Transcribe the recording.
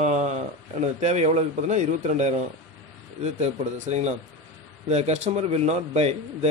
எனது தேவை எவ்வளோ இருக்குது பார்த்தீங்கன்னா 22,000 இது தேவைப்படுது, சரிங்களா? The customer will not buy the